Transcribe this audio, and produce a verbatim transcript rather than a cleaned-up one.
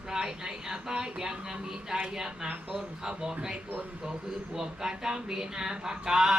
รายในอบายยังมีตายมากต้นเขาบอกได้ต้นก็คือพวกกาตามเบนาภกา